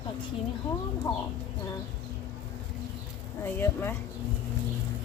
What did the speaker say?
ผักชีนี่หอมหอมนะ เยอะไหม